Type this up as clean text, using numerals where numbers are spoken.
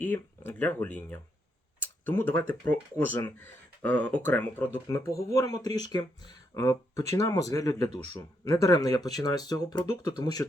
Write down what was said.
І для гоління. Тому давайте про кожен окремо продукт ми поговоримо трішки. Починаємо з гелю для душу. Недаремно я починаю з цього продукту, тому що